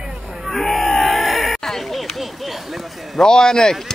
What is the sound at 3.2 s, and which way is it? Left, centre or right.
Speech, centre.